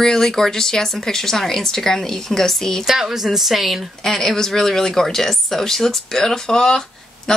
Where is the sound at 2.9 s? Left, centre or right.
Centre.